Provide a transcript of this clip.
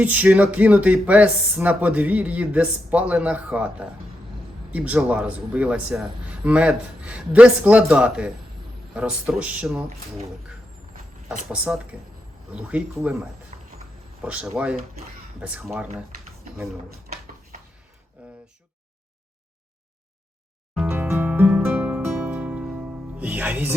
Щойно кинутий пес на подвір'ї, де спалена хата. І бджола розгубилася, мед, де складати? Розтрощено вулик. А з посадки глухий кулемет прошиває безхмарне минуле. Я візьму.